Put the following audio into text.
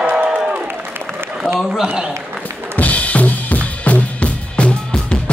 All right.